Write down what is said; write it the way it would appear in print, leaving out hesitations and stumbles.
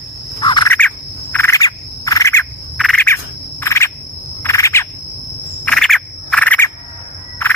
(no speech)